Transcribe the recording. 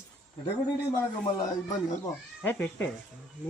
పెట్టకుంటే మనకు మళ్ళీ ఇబ్బంది కదా. ఏ పెట్టే.